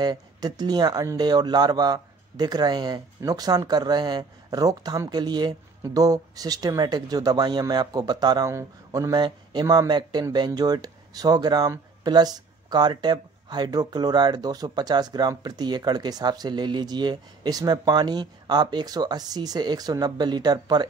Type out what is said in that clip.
तितलियां, अंडे और लार्वा दिख रहे हैं, नुकसान कर रहे हैं। रोकथाम के लिए दो सिस्टमेटिक जो दवाइयाँ मैं आपको बता रहा हूँ, उनमें emamectin benzoate 100 gram plus cartap hydrochloride 250 ग्राम प्रति एकड़ के हिसाब से ले लीजिए। इसमें पानी आप 180 से 190 लीटर पर